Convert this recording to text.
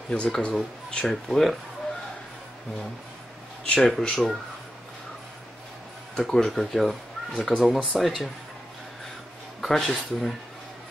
Я заказывал чай пуэр. Чай пришел такой же, как я заказал на сайте. Качественный.